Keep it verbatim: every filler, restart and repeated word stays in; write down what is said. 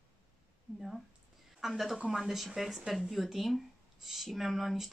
Da. Am dat o comandă și pe Expert Beauty și mi-am luat niște.